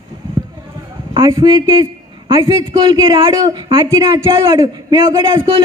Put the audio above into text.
అశ్విత్ స్కూల్కి రాడు, వచ్చిన చదవాడు. మేము ఒకటే స్కూల్.